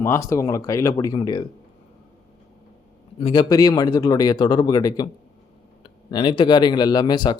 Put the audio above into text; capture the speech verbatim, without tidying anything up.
மாதத்துக்கு உங்களை கையில் பிடிக்க முடியாது. மிகப்பெரிய மனிதர்களுடைய தொடர்பு கிடைக்கும். நினைத்த காரியங்கள் எல்லாமே சக்ஸஸ்.